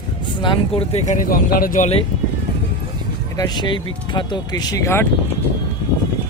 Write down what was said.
স্নান করতে এখানে গঙ্গার জলে। এটা সেই বিখ্যাত কেশিঘাট।